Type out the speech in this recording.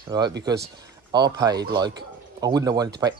Right? Because I paid like, I wouldn't have wanted to pay